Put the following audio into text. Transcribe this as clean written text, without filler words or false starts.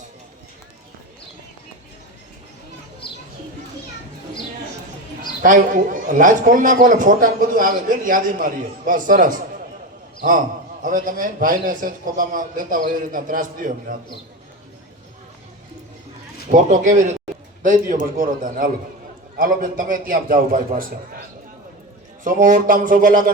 કાંઈ લાજ ખોલ નાખો એટલે ફોટા ને બધું આવે બેન, યાદી મારીએ. બસ સરસ. હા, હવે તમે ભાઈને સહેજ ખોબામાં દેતા હોય એવી રીતના ત્રાસ દો એમને હાથમાં. ફોટો કેવી રીતે દઈ દો ભાઈ ગોરદાને. હાલો હાલો બેન, તમે ત્યાં જાઓ ભાઈ પાસે. સુમુહૂર્તમ શુભ.